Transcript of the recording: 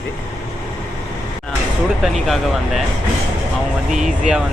நான் சுடு தண்ணிக்காக வந்தேன். அவங்க வந்து ஈஸியாக.